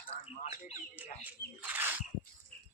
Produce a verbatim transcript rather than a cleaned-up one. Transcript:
মাঠে।